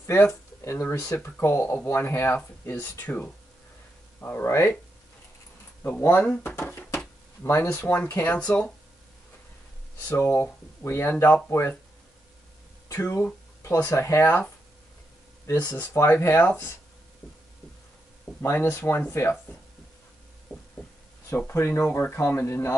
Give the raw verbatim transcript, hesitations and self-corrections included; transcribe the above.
Fifth, and the reciprocal of one half is two. All right. The one minus one cancel. So we end up with two plus a half. This is five halves minus one fifth. So putting over a common denominator.